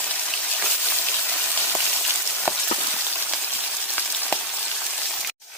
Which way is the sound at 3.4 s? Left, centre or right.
Left.